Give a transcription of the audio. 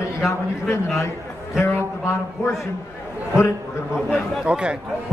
You got when you come in tonight. Tear off the bottom portion. Put it. We're going to move now. Okay.